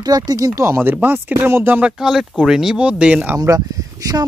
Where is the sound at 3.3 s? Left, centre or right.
Right.